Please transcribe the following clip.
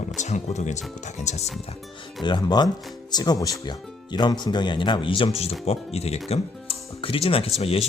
뭐 창고도 괜찮고 다 괜찮습니다. 이걸 한번 찍어 보시고요. 이런 풍경이 아니라 2점 투시도법이 되게끔 그리지는 않겠지만 예시.